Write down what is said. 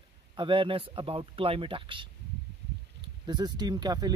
Awareness about climate action. This is Team Cafe.